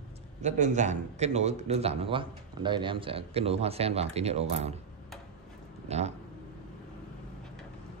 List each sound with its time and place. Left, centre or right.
0.4 s a man's voice: right
5.9 s speech: centre